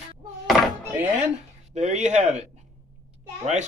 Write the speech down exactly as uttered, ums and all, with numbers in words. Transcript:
And there you have it. Rice.